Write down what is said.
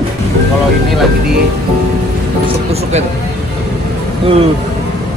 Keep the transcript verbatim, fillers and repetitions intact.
Kalau ini lagi di tusuk-tusuk itu. Uh.